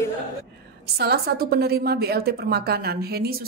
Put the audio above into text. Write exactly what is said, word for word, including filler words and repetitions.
Salah satu penerima B L T permakanan, Heni.